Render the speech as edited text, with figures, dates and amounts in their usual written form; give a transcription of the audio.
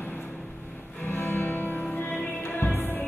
(no speech)